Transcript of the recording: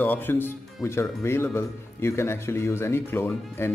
The options which are available, you can actually use any clone, and